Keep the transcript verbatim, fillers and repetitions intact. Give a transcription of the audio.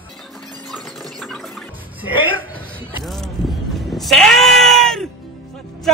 शेर।